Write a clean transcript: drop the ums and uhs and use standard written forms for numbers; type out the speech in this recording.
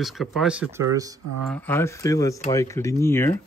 These capacitors, I feel it's like linear.